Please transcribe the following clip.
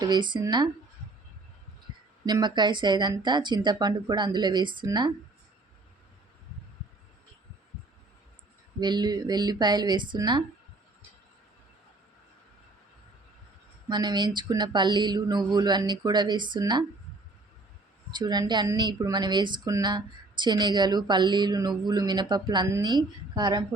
వేస్తున్నా. నిమ్మకాయ సైజ్ అంతా చింతపండు కూడా అందులో వేస్తున్నా. వెల్లిపాయలు వేస్తున్నా. మనం వేయించుకున్న పల్లీలు, నువ్వులు అన్నీ కూడా వేస్తున్నా. చూడండి, అన్నీ ఇప్పుడు మనం వేసుకున్న శనగలు, పల్లీలు, నువ్వులు, మినపప్పులు అన్నీ కారం.